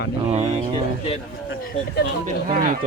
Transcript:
อ๋อ ต้องมีตัว